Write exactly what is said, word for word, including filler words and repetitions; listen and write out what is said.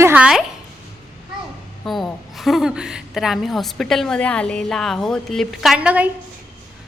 हाय. हो, तर आम्ही हॉस्पिटलमध्ये आलेला आहोत. लिफ्ट काढ ना काही.